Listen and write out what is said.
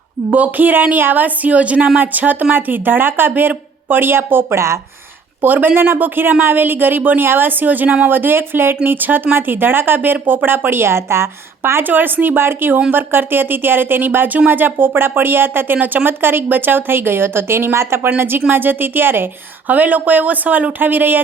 બોખીરાની આવાસ યોજનામાં છતમાંથી ધડાકાભેર પડ્યા પોપડા. પોરબંદરના બોખીરામાં આવેલી ગરીબોની આવાસ યોજનામાં વધુ એક ફ્લેટની છતમાંથી ધડાકાભેર પોપડા પડ્યા હતા. 5 વર્ષની બાળકી હોમવર્ક કરતી હતી ત્યારે તેની બાજુમાં જ આ પોપડા પડ્યા હતા. તેનો ચમત્કારિક બચાવ થઈ ગયો હતો. તેની માતા પણ નજીકમાં જ હતી. ત્યારે હવે લોકો એવો સવાલ ઉઠાવી રહ્યા.